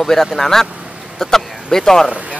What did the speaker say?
Beratin anak, tetap betor.